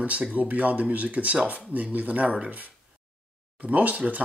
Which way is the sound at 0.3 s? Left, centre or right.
Right.